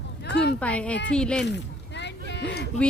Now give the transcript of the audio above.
ขึ้นไปไอ้ที่เล่น